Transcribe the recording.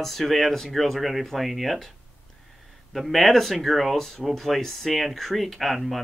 Who the Addison girls are going to be playing yet. The Madison girls will play Sand Creek on Monday.